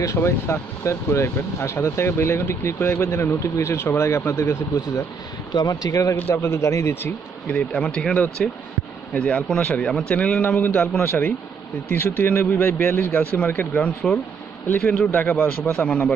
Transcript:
সবাই সাবস্ক্রাইব করে রাখবেন আর সাথে থেকে বেল আইকনটি ক্লিক করে রাখবেন যেন নোটিফিকেশন সবার আগে আপনাদের কাছে পৌঁছে যায়। তো আমার ঠিকানাটা কিন্তু আপনাদের জানিয়ে দিচ্ছি। আমার ঠিকানাটা হচ্ছে এই যে আলপনা শাড়ি, আমার চ্যানেলের নামও কিন্তু আলপনা sari, 393/42 Gausia market, ground floor, Elephant Road, Dhaka 1205। আমার নাম্বার।